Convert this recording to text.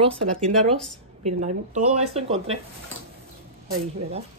Ross, a la tienda Ross. Miren, todo esto encontré ahí, ¿verdad?